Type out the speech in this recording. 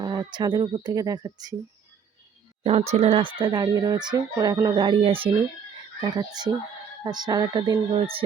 আর ছাদের উপর থেকে দেখাচ্ছি। আমার ছেলে রাস্তায় দাঁড়িয়ে রয়েছে, ওর এখনও গাড়ি আসেনি, দেখাচ্ছি। আর সারাটা দিন রয়েছে।